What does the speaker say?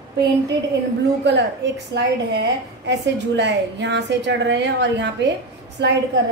Painted in blue colour. एक slide है, ऐसे झूला है, यहाँ से चढ़ रहे हैं और यहाँ पे स्लाइड कर रहे हैं।